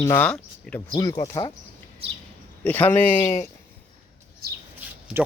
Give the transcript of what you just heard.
না, এটা ভুল কথা। এখানে।